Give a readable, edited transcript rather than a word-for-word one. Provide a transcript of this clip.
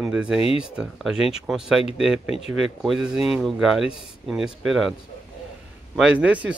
Um desenhista, a gente consegue de repente ver coisas em lugares inesperados. Mas nesse